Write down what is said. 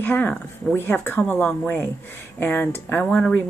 We have come a long way. And I want to